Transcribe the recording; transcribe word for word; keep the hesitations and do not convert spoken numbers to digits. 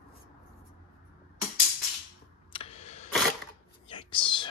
Yikes.